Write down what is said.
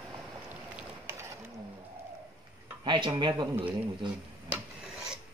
200 mét vẫn ngửi thấy mùi thơm. Đấy.